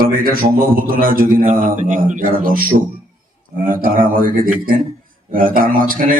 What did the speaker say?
তবে এটা সম্ভব হতো না যদি না যারা দর্শক তারা আমাদেরকে দেখতেন। তার মাঝখানে।